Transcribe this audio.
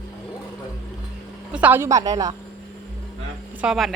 ผู้สาวอยู่บ้านใดล่ะ ผู้สาวบ้าน